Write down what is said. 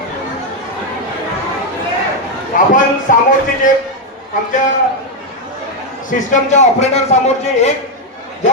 आपण समोरचे जे आमच्या सिस्टमच्या ऑपरेटर समोरचे एक.